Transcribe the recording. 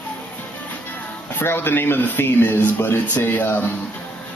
I forgot what the name of the theme is, but it's a